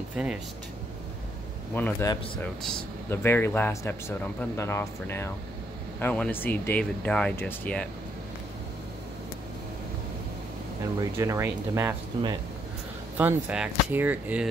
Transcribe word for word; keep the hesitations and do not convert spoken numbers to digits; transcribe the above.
Finished one of the episodes. The very last episode. I'm putting that off for now. I don't want to see David die just yet. And regenerate into Matt Smith. Fun fact, here is